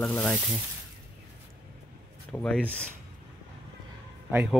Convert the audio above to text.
अलग लगाए थे। तो guys I hope.